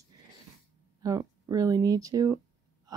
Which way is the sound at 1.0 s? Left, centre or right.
Right.